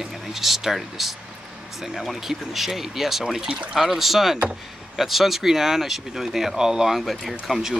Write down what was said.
And I just started this thing. I want to keep in the shade. Yes, I want to keep out of the sun. Got sunscreen on. I should be doing that all along, but here come June.